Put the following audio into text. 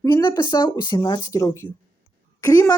Він написав у 17 років. Крім